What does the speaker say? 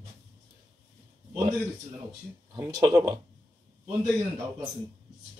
번데기도 있으려나 혹시? 한번 찾아봐. 번데기는 나올 가능성이 있을.